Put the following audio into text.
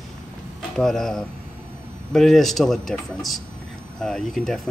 But it is still a difference. You can definitely